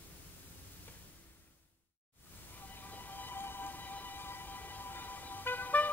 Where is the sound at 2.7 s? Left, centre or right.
Left.